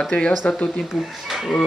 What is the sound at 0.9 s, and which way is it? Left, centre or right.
Speech, centre.